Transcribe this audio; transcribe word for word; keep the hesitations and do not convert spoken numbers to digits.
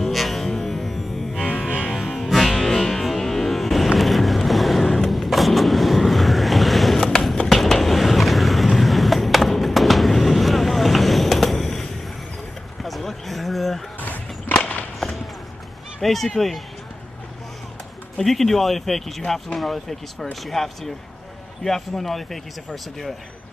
How's it look? Basically, if you can do ollie to fakies, you have to learn ollie to fakies first. You have to, you have to learn ollie to fakies at first to do it.